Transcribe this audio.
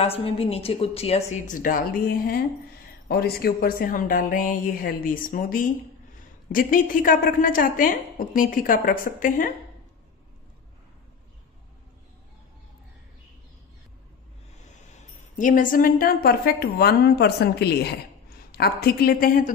Glass में भी नीचे कुछ चिया सीड्स डाल दिए हैं और इसके ऊपर से हम डाल रहे हैं ये हेल्दी स्मूदी। जितनी थिक आप रखना चाहते हैं उतनी थिक आप रख सकते हैं। ये मेजरमेंट ना परफेक्ट 1 पर्सन के लिए है। आप थिक लेते हैं तो।